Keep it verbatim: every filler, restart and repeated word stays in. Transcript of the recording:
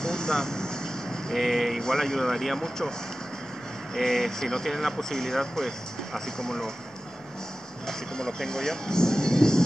Funda, eh, igual ayudaría mucho. Eh, si no tienen la posibilidad, pues así como lo, así como lo tengo yo.